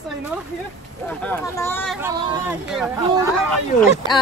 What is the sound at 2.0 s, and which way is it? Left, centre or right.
Speech, centre.